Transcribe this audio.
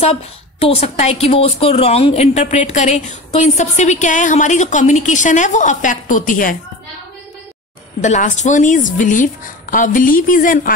सब, तो हो सकता है कि वो उसको रॉन्ग इंटरप्रेट करे। तो इन सब से भी क्या है, हमारी जो कम्युनिकेशन है वो अफेक्ट होती है। The last one is belief. Belief is an